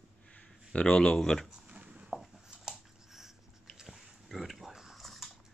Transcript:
Roll over. Good boy.